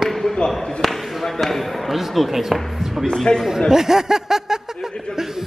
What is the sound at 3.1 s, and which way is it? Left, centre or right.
Speech, centre.